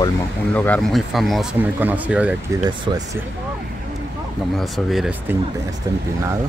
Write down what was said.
Un lugar muy famoso, muy conocido de aquí de Suecia. Vamos a subir este empinado.